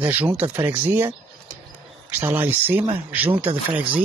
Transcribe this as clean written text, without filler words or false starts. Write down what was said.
Da Junta de Freguesia, está lá em cima, Junta de Freguesia.